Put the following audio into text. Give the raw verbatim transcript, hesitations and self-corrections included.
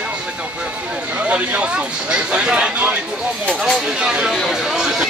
Allez bien ensemble. Un an et trois mois.